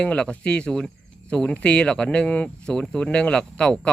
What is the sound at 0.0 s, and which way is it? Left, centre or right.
Speech, centre.